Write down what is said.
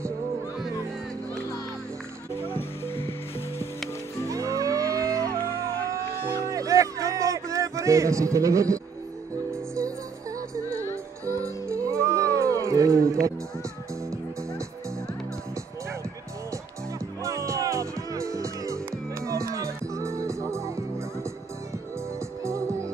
Nick, good ball delivery. Bonus delivered. Oh,